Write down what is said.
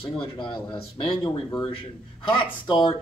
Single engine ILS, manual reversion, hot start.